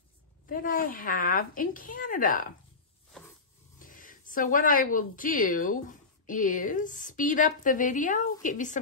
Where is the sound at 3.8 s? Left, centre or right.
Left.